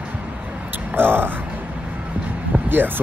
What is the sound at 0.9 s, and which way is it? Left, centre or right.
Speech, right.